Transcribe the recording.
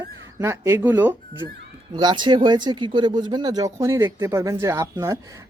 না, এগুলো গাছে হয়েছে কি করে বুঝবেন না, যখনই দেখতে পারবেন যে আপনার